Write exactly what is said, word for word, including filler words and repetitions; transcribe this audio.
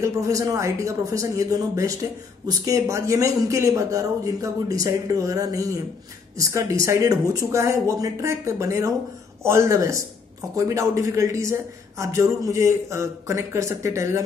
Profession और I T का profession, ये दोनों बेस्ट है। उसके बाद ये मैं उनके लिए बता रहा हूँ जिनका कोई डिसाइडेड वगैरह नहीं है, इसका डिसाइडेड हो चुका है वो अपने ट्रैक पे बने रहो, all the best. और कोई भी डाउट डिफिकल्टीज है आप जरूर मुझे कनेक्ट कर सकते हैं टेलीग्राम।